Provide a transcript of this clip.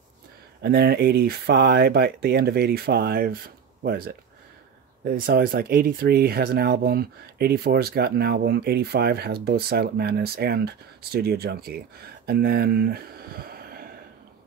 And then in 85, by the end of 85, what is it? It's always like 83 has an album, 84's got an album, 85 has both Silent Madness and Studio Junkie. And then